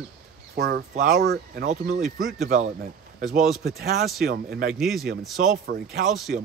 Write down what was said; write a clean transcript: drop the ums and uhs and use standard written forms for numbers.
For flower and ultimately fruit development, as well as potassium and magnesium and sulfur and calcium.